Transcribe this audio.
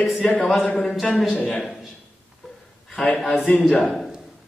X 1 عوض کنیم چند می‌شه؟ 1 می‌شه. خی از اینجا.